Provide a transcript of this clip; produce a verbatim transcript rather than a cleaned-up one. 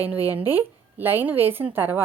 Line వేయండి. Line వేసిన తర్వాత.